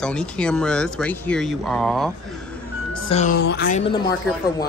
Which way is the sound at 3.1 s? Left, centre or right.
Centre.